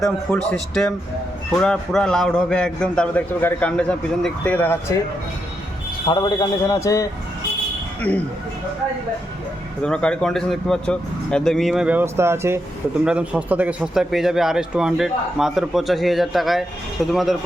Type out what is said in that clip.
একদম ফুল সিস্টেম, পুরা পুরা লাউড হবে একদম। তারপর দেখতে পাবো গাড়ির কন্ডিশন, পিছন দিক থেকে দেখাচ্ছি, ফাটাফাটি কন্ডিশন আছে। তো তোমরা গাড়ির কন্ডিশন দেখতে পাচ্ছ, একদম ইএমআই ব্যবস্থা আছে। তো তোমরা একদম সস্তা থেকে সস্তায় পেয়ে যাবে RS 200 মাত্র 85,000 টাকায় শুধুমাত্র।